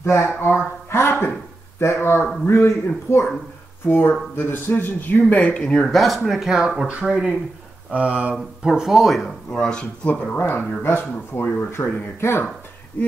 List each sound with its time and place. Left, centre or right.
0.4 s gasp: left
1.8 s a man's voice: left; by 5.9 s centre
5.9 s speech: centre
8.6 s speech: centre
9.5 s speech: centre
10.3 s speech: left